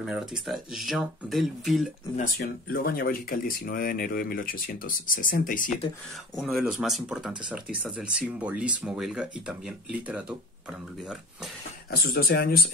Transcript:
Primer artista, Jean Delville, nació en Lovaña, Bélgica, el 19 de enero de 1867, uno de los más importantes artistas del simbolismo belga y también literato, para no olvidar. A sus 12 años